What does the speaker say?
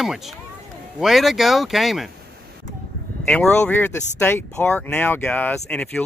Sandwich. Way to go, Cayman. And we're over here at the state park now, guys. And if you